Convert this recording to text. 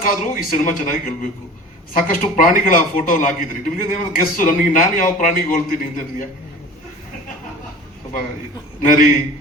ಆದ್ರೂ ಈ ಸಿನಿಮಾ ಚೆನ್ನಾಗಿ ಗೆಲ್ಬೇಕು. ಸಾಕಷ್ಟು ಪ್ರಾಣಿಗಳ ಫೋಟೋ ಹಾಕಿದ್ರಿ. ನಿಮ್ಗೆ ಏನಾದ್ರು ಗೆಸ್ಸು, ನನಗೆ ನಾನು ಯಾವ ಪ್ರಾಣಿಗೆ ಹೋಲ್ತೀನಿ ಅಂತ ಇದೆಯಾ? ಸ್ವಲ್ಪ ನರಿ.